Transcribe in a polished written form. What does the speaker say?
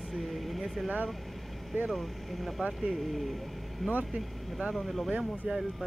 En ese lado, pero en la parte norte, ¿verdad? Donde lo vemos ya el